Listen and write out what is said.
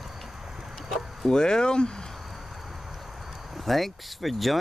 Well, thanks for joining.